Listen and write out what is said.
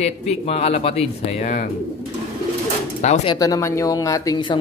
Set pick mga kalapatids. Ayan. Tapos ito naman yung ating isang